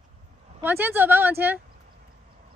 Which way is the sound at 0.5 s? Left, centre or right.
Centre.